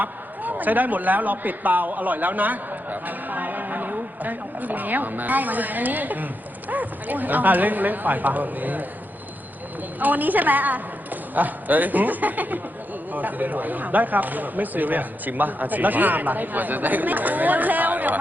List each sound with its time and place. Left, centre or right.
0.0 s a man's voice: right
10.0 s speech: right